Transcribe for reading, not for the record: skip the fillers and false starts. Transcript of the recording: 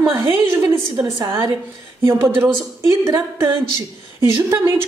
Uma rejuvenescida nessa área e é um poderoso hidratante. E juntamente